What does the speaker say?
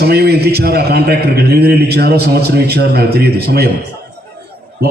సమయం ఎంత ఇచ్చినారో ఆ కాంట్రాక్టర్కి 8 నెలలు ఇచ్చినారో సంవత్సరం ఇచ్చినారో నాకు తెలియదు సమయం.